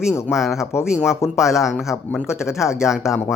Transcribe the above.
วิ่งออกมานะครับพอวิ่งมาพ้นปลายรางนะครับ มันก็จะกระชากยางตามออกมา